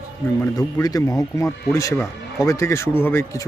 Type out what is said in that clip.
মানে ধূপগুড়িতে মহকুমার পরিষেবা কবে থেকে শুরু হবে কিছু?